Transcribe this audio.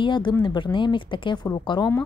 ضمن برنامج تكافل وكرامة.